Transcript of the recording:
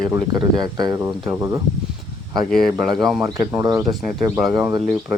ಈರುಳ್ಳಿ ಖರೀದಿ ಆಗ್ತಾ ಇರೋದು ಅಂತ ಹೇಳ್ಬೋದು. ಹಾಗೆ ಬೆಳಗಾವಿ ಮಾರ್ಕೆಟ್ ನೋಡೋದಾದ್ರೆ ಸ್ನೇಹಿತರೆ, ಬೆಳಗಾವದಲ್ಲಿ.